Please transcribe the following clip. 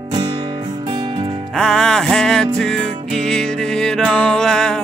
I had to get it all out.